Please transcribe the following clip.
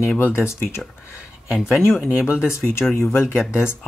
Enable this feature. And when you enable this feature, you will get this